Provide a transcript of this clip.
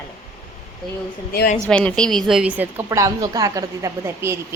તો એવું છે. દેવાંશભાઈને ટીવી જોઈવી છે, તો કપડાં આમ જો ઘા કરી દીધા બધા પહેરી.